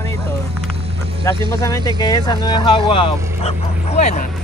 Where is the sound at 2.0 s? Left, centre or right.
Centre.